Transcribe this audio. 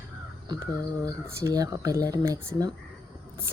അപ്പോൾ ചെയ്യാം. അപ്പോൾ എല്ലാവരും മാക്സിമം.